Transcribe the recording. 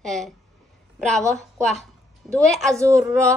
Bravo, qua. Due azzurro.